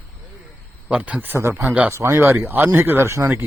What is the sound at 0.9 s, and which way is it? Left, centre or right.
Speech, centre.